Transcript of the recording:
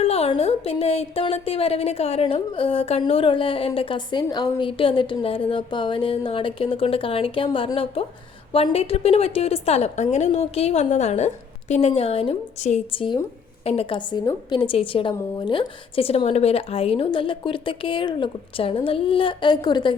ആണ്. പിന്നെ ഇത്തവണത്തെ വരവിന് കാരണം കണ്ണൂരുള്ള എന്റെ കസിൻ അവൻ വീട്ടിൽ വന്നിട്ടുണ്ടായിരുന്നു. അപ്പോൾ അവന് നാടൊക്കെ ഒന്ന് കൊണ്ട് കാണിക്കാൻ പറഞ്ഞപ്പോൾ വൺ ഡേ ട്രിപ്പിന് പറ്റിയൊരു സ്ഥലം അങ്ങനെ നോക്കി വന്നതാണ്. പിന്നെ ഞാനും ചേച്ചിയും എന്റെ കസിനും പിന്നെ ചേച്ചിയുടെ മോന്, ചേച്ചിയുടെ മോന്റെ പേര് ഐനു. നല്ല കുരുത്തക്കേടുള്ള കൊച്ചാണ്, നല്ല കുരുത്ത.